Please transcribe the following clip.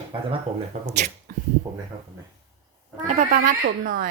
ป้าจะมัดผมหน่อยมัดผมหน่อยผมหน่อยมัดผมหน่อย ให้ป๊าป๊ามัดผมหน่อย